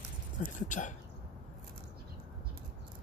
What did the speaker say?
빨리 뜯자.